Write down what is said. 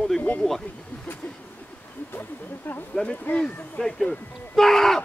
Des gros bourraques. La maîtrise, c'est que... Ah!